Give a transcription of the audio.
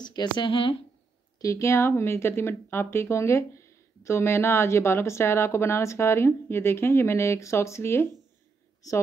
कैसे हैं? ठीक हैं आप? उम्मीद करती मैं आप ठीक होंगे। तो मैं ना आज ये बालों का स्टाइल आपको बनाना सिखा रही हूँ। ये देखें, ये मैंने एक सॉक्स लिए।